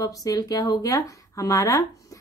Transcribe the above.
Of cell क्या हो गया हमारा?